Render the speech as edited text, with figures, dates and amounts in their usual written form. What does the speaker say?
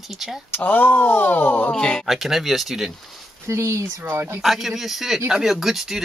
Teacher. Oh, okay. I can I be a student? Please, Rod. I can be a student. I'll be a good student.